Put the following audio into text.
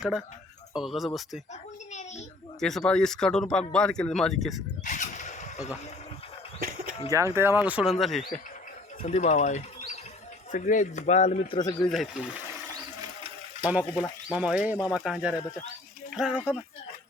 कडा बघा कसं बसते केस. पाक इस काढून पाक बाद केले माझे केस. बघा, गँग त्याच्या मागं सोडून झाले. संदीप भाव आहे, सगळे बालमित्र सगळेच आहेत तुझे. मामा को बोला, मामा, ए मामा, कहाँ जा रहा है बच्चा? अरे रुका बा.